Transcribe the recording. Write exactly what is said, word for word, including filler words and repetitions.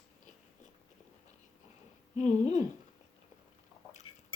อืม